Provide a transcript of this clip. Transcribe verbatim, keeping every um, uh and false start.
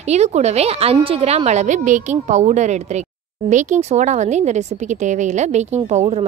இது கூடவே அஞ்சு கிராம் அளவு பேக்கிங் பவுடர் எடுத்துருக்கேன். பேக்கிங் சோடா வந்து இந்த ரெசிபிக்கு தேவையில்லை, பேக்கிங் பவுடர்.